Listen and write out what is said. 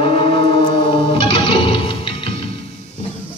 (no speech)